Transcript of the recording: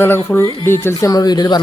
Full details നമ്മൾ വീഡിയോയിൽ പറഞ്ഞു.